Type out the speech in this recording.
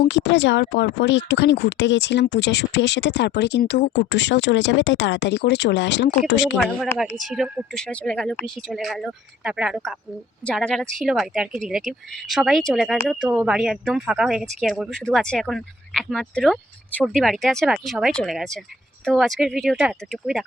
অঙ্কিতরা যাওয়ার পরপরই একটুখানি ঘুরতে গেছিলাম পূজা সুপ্রিয়ার সাথে, তারপরে কিন্তু কুট্টুসরাও চলে যাবে, তাই তাড়াতাড়ি করে চলে আসলাম কুট্টুসকে নিয়ে। ভরা ভরা বাড়ি ছিল, কুট্টুসরা চলে গেল, পিসি চলে গেল, তারপরে আরও কাকু যারা যারা ছিল বাড়িতে আর কি রিলেটিভ সবাই চলে গেল। তো বাড়ি একদম ফাঁকা হয়ে গেছে, কি আর বলবো, শুধু আছে এখন একমাত্র সর্দি বাড়িতে আছে, বাকি সবাই চলে গেছে। তো আজকের ভিডিওটা এতটুকুই। দেখা।